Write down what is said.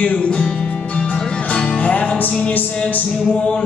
You haven't seen you since New Orleans.